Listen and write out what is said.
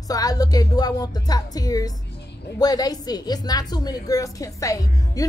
So I look at, do I want the top tiers where they sit? It's not too many girls can say, you